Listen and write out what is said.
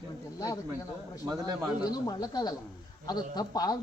ಎಲ್ಲ ಅದಕ್ಕೆ ಏನು operation ಮೊದಲೇ ಏನೂ ಮಾಡ್ಲಿಕ್ಕಾಗಲ್ಲ. ಅದು ತಪ್ಪು.